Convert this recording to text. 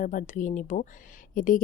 বার ধুয়ে নেব। এদিকে।